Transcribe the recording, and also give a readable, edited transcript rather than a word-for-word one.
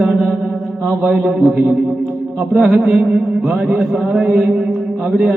ആ വയലും ഗുഹയും. അബ്രാഹത്തെയും ഭാര്യ സാറയെയും അവിടെ.